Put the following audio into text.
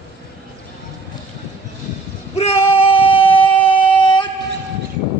Break!